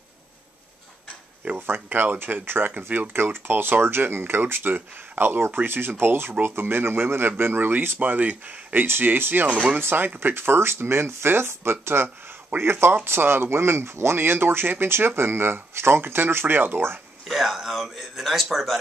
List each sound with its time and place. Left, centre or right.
1.7 s speech: right
17.3 s speech: centre